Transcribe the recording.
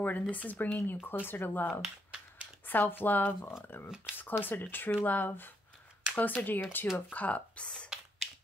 And this is bringing you closer to love, self-love, closer to true love, closer to your Two of Cups.